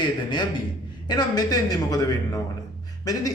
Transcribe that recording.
ඡේදනය B. එහෙනම් මෙතෙන්දි මොකද වෙන්න ඕන? මෙතෙන්දි.